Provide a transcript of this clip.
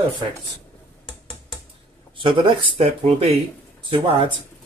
Perfect. So the next step will be to add